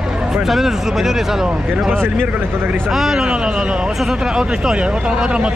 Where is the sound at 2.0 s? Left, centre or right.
Right.